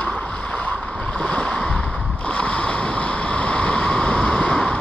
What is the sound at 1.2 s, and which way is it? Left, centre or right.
Waves, left.